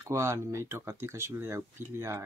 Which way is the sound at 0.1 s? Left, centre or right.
Right.